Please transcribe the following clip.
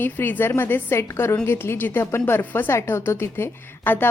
मी फ्रीझरमध्ये set करून घेतली, जिथे आपण बर्फ साठवतो तिथे. आता.